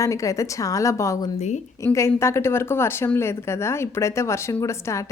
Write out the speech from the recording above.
దానికైతే చాలా బాగుంది. ఇంకా ఇంతకటి వరకు వర్షం లేదు కదా, ఇప్పుడైతే వర్షం కూడా స్టార్ట్.